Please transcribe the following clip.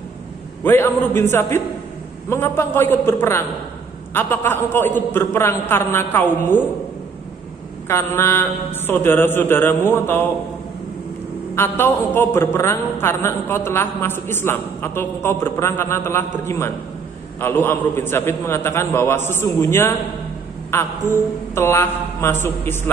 Wahai Amr bin Sabit, mengapa engkau ikut berperang? Apakah engkau ikut berperang karena kaummu, karena saudara-saudaramu, atau engkau berperang karena engkau telah masuk Islam, atau engkau berperang karena telah beriman? Lalu Amr bin Sabit mengatakan bahwa sesungguhnya aku telah masuk Islam.